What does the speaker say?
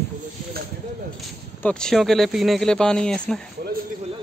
पक्षियों के लिए पीने के लिए पानी है इसमें।